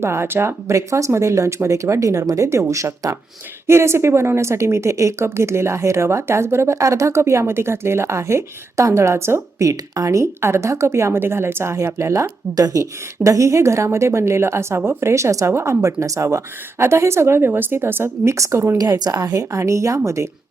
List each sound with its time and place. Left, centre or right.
0.0 s speech: right
0.7 s speech: right
3.7 s speech: right
9.6 s speech: right
11.2 s speech: right
12.5 s speech: right
15.1 s speech: right
15.5 s speech: right
16.0 s speech: right
18.3 s speech: right
18.8 s speech: right